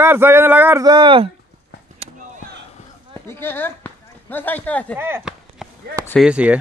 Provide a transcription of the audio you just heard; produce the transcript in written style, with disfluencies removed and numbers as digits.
Garza, viene la garza. ¿Y qué es? ¿No es ahí está este? Sí, sí es.